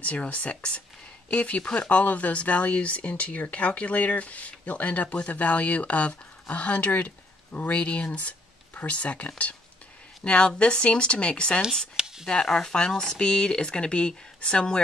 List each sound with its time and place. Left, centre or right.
0.0 s speech: left